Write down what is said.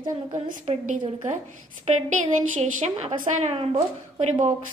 ഇത് നമുക്കൊന്ന് സ്പ്രെഡ് ചെയ്ത് കൊടുക്കുക. സ്പ്രെഡ് ചെയ്തതിന് ശേഷം അവസാനമാകുമ്പോൾ ഒരു ബോക്സ്.